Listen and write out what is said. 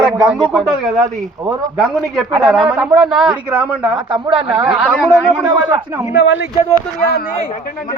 గంగుకుంటది కదా అది. ఎవరు? గంగు నీకు చెప్పిండా అరే అన్న, రామని? తమ్ముడన్నా. వీడికి రామండా? మా తమ్ముడు అన్న. తమ్ముడు అన్నప్పుడు ఈమె వల్ల ఇజ్జత్ పోతుంది కదా అన్ని.